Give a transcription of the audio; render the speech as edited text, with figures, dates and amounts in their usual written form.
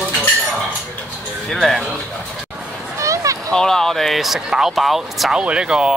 幾靚。好啦，我哋食飽飽，找回呢個。